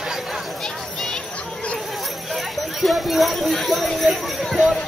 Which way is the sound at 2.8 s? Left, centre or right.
Centre.